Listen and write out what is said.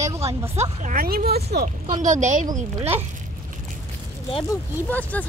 내복 안 입었어? 안 입었어. 그럼 너 내복 입을래? 내복 입었어.